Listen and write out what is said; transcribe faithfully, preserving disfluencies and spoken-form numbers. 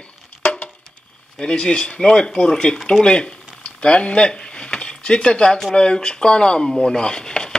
Eli siis noi purkit tuli tänne. Sitten tähän tulee yksi kananmuna.